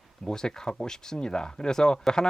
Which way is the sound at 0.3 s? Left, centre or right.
Centre.